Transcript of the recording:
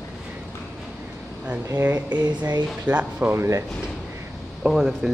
And here is a platform lift. All of the